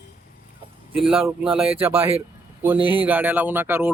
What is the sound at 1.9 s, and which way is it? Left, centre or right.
Speech, right.